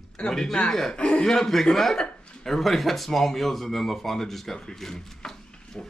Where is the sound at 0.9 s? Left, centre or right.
Left.